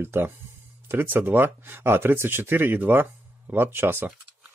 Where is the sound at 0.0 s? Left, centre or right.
Right.